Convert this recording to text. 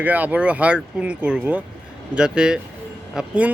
আবারও হার্ড পুন করব, যাতে পুন।